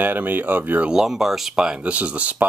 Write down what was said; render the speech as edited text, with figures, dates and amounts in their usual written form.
Anatomy of your lumbar spine. This is the spine.